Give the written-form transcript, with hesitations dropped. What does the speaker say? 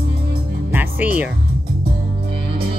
Nasir.